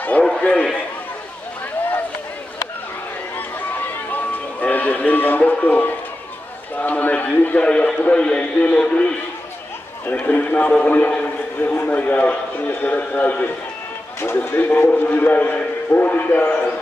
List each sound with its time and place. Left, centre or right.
0.4 s a man's voice: centre
4.1 s music: centre
6.8 s a man's voice: centre